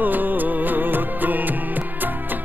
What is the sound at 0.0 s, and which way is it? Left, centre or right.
Music, right.